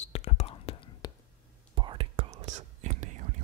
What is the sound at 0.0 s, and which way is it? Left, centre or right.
Whispering, left.